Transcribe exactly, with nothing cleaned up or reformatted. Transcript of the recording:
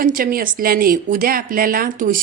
पंचमी असल्याने उद्या आपल्याला तुळशी.